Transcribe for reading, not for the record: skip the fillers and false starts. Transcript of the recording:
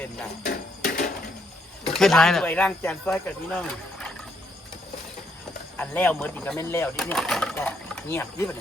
เป็นได้ ขึ้นไรน่ะ ล้างถ้วยล้างจานซอยกันพี่น้อง อันแล้วหมดนี่ก็แม่นแล้วดิเนี่ย ก็เงียบดิบัดนี้